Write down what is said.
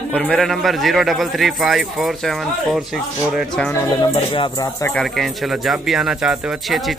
और मेरा नंबर 03354746487 वाले नंबर पे आप राब्ता करके इंशाल्लाह जब भी आना चाहते हो अच्छी अच्छी।